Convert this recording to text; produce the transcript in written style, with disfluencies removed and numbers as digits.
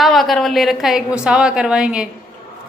सावा करवा ले रखा है एक, वो सावा करवाएंगे।